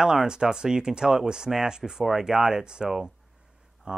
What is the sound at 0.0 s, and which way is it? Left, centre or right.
Speech, centre.